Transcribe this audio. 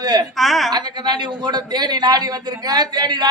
அதுக்கு தாண்டி உங்க கூட தேடி நாடி வந்திருக்க. தேடி.